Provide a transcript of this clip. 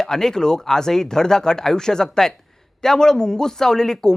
अनेक लोक आजही धडधाकट आयुष्य जगतायत. त्यामुळे मुंगूस चावलेली कोंबडी.